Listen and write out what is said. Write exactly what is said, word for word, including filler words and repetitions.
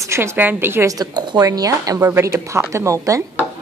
Transparent bit here is the cornea, and we're ready to pop him open.